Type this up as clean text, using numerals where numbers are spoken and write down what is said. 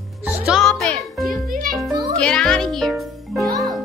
Stop it! Give me my phone. Get out of here. No.